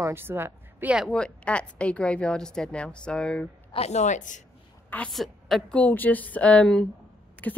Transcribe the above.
Orange, so that. But yeah, we're at a graveyard, it's dead now. So at night, at a gorgeous cathedral.